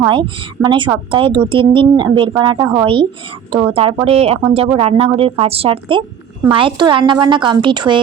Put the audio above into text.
হয়, মানে সপ্তাহে 2-3 দিন বেলপানাটা হয়ই। তো তারপরে এখন যাব রান্নাঘরের কাজ সারতে। মায়ের তো রান্নাবান্না কমপ্লিট হয়ে।